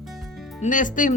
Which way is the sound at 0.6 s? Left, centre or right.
Left.